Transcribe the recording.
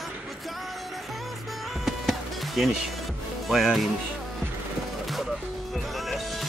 Geniş. Bayağı geniş.